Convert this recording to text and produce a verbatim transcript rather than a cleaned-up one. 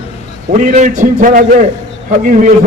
우리를 칭찬하게 하기 위해서.